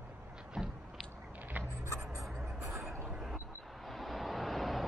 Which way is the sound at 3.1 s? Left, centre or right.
Centre.